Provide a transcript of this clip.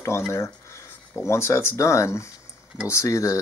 On there. But once that's done, you'll see that